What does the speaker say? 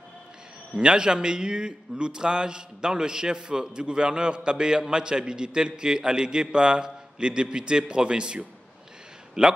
Il n'y a jamais eu l'outrage dans le chef du gouverneur Kabeya Matshi Abidi tel que allégué par les députés provinciaux. La